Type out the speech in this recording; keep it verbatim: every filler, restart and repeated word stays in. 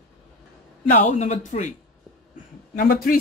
Now number three. Number three.